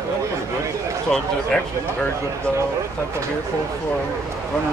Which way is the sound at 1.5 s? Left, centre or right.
Centre.